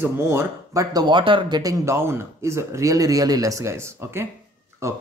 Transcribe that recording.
More, but the water getting down is really, really less, guys. Okay.